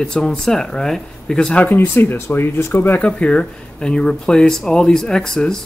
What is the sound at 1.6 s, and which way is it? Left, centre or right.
Speech, left.